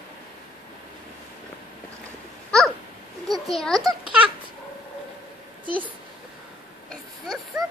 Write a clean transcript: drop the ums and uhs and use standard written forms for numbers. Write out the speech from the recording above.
Oh, the other cat. Is this a